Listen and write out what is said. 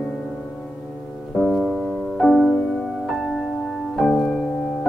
(no speech)